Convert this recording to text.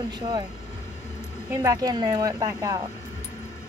Shore. Came back in and then went back out.